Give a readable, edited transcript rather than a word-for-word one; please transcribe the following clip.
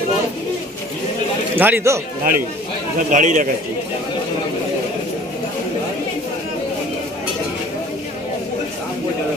ধাড়ি তো? ধাড়ি, সব ধাড়ি দেখাচ্ছি।